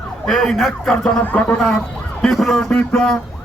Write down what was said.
এই ন্যাক্কারজনক ঘটনার তীব্র নিন্দা।